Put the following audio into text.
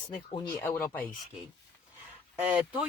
Unii Europejskiej. To